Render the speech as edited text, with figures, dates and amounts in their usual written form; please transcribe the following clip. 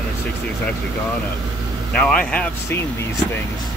160 has actually gone up. Now, I have seen these things.